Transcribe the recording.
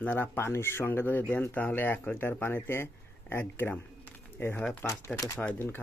আপনারা পানির সঙ্গে যদি দেন তাহলে 1 লিটার পানিতে 1 গ্রাম, এইভাবে 5 থেকে 6 দিন।